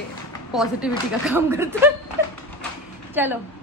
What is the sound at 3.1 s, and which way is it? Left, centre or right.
Speech, centre.